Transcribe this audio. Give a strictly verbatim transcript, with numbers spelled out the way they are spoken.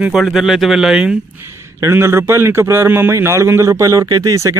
Quality ధరలు అయితే వెళ్ళాయి. రెండు వందల రూపాయలు ఇంకా ప్రారంభమై నాలుగు వందల రూపాయల వరకు అయితే ఈ సెకండ్.